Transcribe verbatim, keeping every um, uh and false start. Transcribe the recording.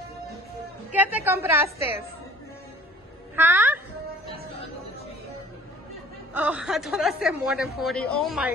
¿Qué te compraste? Huh? Oh, I thought I said more than forty. Oh my.